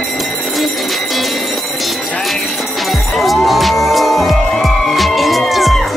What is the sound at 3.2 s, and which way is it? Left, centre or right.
Music, centre.